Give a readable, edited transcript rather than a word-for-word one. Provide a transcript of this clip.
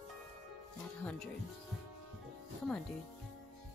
That 100. Come on, dude.